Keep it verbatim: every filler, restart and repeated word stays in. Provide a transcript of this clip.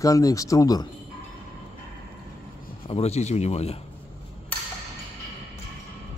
Вертикальный экструдер. Обратите внимание.